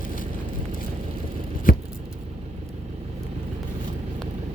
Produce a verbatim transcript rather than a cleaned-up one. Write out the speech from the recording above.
(no speech)